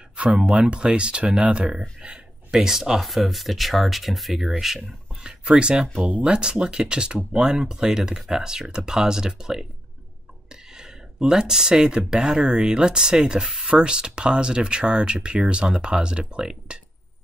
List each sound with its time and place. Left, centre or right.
0.1 s a sound: right
0.6 s speech: right
1.7 s speech: centre
5.2 s speech: right
6.0 s speech: right
6.3 s speech: right